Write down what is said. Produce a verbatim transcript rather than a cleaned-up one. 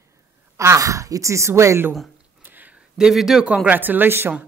Ah, it is well o. Davido, congratulations.